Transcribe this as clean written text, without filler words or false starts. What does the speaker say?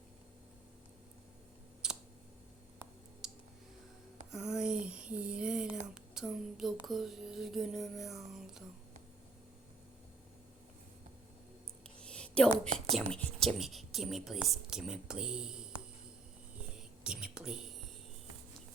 Ay, hile yaptım. 900 günümü aldım. Yo, give me, give me, give me please, give me please, give me please.